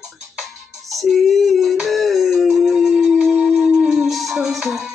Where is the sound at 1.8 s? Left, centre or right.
Centre.